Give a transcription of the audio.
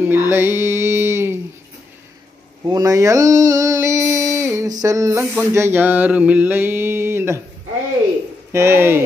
இல்லை உனையல்லி செல்லம் கொஞ்சம் யாரும் இல்லை. இந்த ஏய்.